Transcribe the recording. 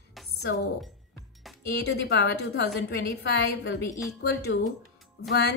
So a to the power 2025 will be equal to 1